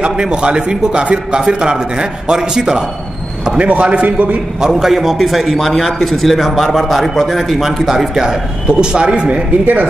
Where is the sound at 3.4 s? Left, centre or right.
Right.